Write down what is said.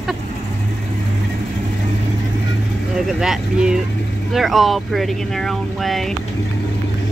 Look at that beaut. They're all pretty in their own way.